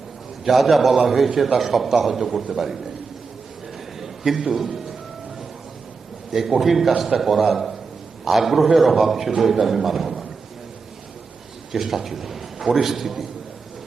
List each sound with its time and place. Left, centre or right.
0.4 s a man's voice: centre
4.0 s a sound: centre
4.4 s a man's voice: centre
6.3 s a man's voice: centre
11.7 s a man's voice: centre